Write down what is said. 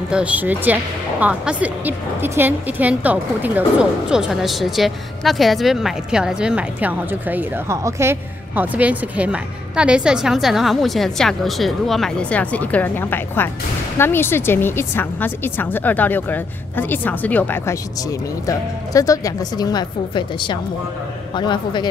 的时间，啊，它是一天一天都有固定的坐船的时间，那可以来这边买票，来这边买票哈就可以了哈。OK，好，这边是可以买。那雷射枪战的话，目前的价格是，如果买雷射枪是一个人200块。那密室解谜一场，它是一场是2到6个人，它是一场是600块去解谜的，这都两个是另外付费的项目，好，另外付费。